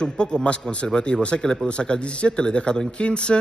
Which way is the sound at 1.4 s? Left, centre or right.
Centre.